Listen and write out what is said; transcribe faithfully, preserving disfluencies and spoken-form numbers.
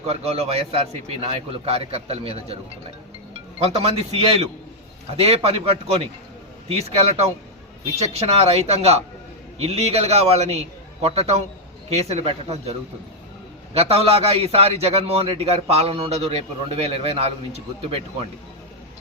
వర్గంలో వైఎస్ఆర్సీపీ నాయకులు, కార్యకర్తల మీద జరుగుతున్నాయి. కొంతమంది సీఐలు అదే పని కట్టుకొని తీసుకెళ్లటం, విచక్షణారహితంగా ఇల్లీగల్గా వాళ్ళని కొట్టటం, కేసులు పెట్టడం జరుగుతుంది. గతంలాగా ఈసారి జగన్మోహన్ రెడ్డి గారి పాలన ఉండదు రేపు రెండు వేల ఇరవై నాలుగు నుంచి, గుర్తుపెట్టుకోండి.